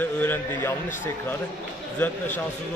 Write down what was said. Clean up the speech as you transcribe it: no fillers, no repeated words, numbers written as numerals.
Öğrendiği yanlış tekrarı düzeltme şansınız.